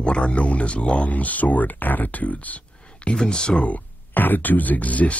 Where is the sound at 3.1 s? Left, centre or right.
Centre.